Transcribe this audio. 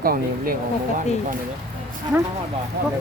เก้านี่เลขออกเมื่อวานก่อนเลย ฮะ